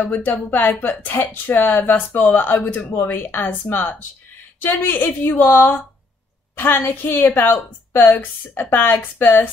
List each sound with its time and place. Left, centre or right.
0.0 s a woman's voice: left